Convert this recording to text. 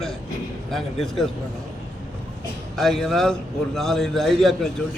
நாங்கள் டிஸ்கஸ் பண்ணோம். ஆகையினால் ஒரு 4-5 ஐடியாக்களை சொல்லி.